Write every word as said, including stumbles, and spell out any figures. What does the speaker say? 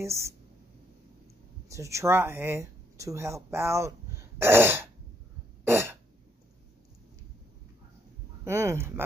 To try to help out. mm, my